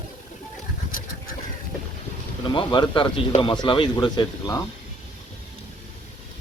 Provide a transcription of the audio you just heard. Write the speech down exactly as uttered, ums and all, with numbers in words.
இப்போ நம்ம வறுத்து அரைச்சி வச்சுருக்க மசாலாவை இது கூட சேர்த்துக்கலாம்.